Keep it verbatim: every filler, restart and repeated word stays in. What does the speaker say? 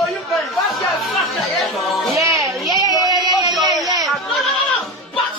Yeah, yeah, yeah, yeah, yeah, yeah, yeah, yeah. No, no, no, no.